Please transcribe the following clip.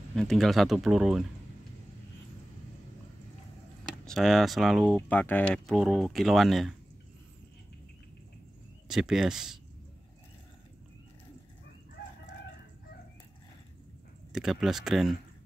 Ini tinggal satu peluru ini. Saya selalu pakai peluru kiloan ya, JBS 13 grain.